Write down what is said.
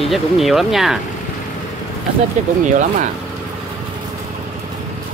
Chứ cũng nhiều lắm nha, ít ít chứ cũng nhiều lắm à.